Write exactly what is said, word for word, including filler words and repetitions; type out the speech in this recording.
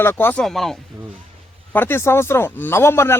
కోసం మనం ప్రతి సంవత్సరం నవంబర్ నెల.